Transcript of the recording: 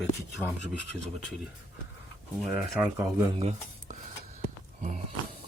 Świecić wam, żebyście zobaczyli. Latarka w.